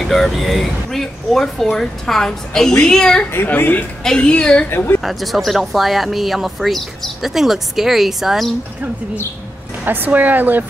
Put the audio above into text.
The RVA. 3 or 4 times a year. A week. A year. A week. I just hope it don't fly at me. I'm a freak. This thing looks scary, son. Come to me. I swear I live.